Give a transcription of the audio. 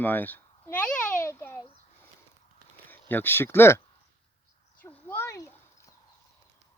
Hayır. Nereye gel? Yakışıklı. Var ya.